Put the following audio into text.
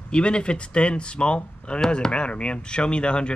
Even if it's thin, small, it doesn't matter, man. Show me the 100.